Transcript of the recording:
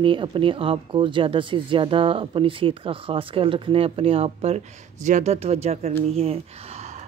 अपने आप को ज़्यादा से ज़्यादा अपनी सेहत का ख़ास ख्याल रखना है, अपने आप पर ज़्यादा तवज्जो करनी है।